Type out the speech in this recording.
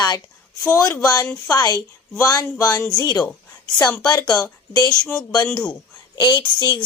8415110. संपर्क देशमुख बंधू, 86.